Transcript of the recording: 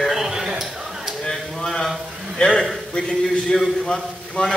Yeah, come on up. Eric, we can use you. Come on. Come on up.